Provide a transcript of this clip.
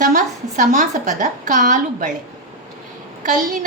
ಸಮಾಸ ಪದ ಕಾಲು ಬಳೆ. ಕಲ್ಲಿನ.